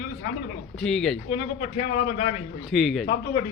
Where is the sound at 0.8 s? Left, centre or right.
Centre.